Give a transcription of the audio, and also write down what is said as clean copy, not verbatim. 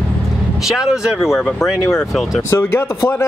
Shadows everywhere, but brand new air filter. So we got the flat